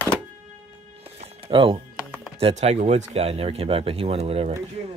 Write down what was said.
Oh, that Tiger Woods guy never came back, but he won or whatever.